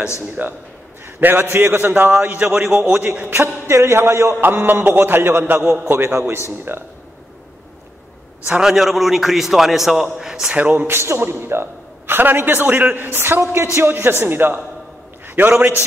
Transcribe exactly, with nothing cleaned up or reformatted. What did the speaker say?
않습니다. 내가 뒤에 것은 다 잊어버리고 오직 푯대를 향하여 앞만 보고 달려간다고 고백하고 있습니다. 사랑하는 여러분, 우리 그리스도 안에서 새로운 피조물입니다. 하나님께서 우리를 새롭게 지어주셨습니다. 여러분의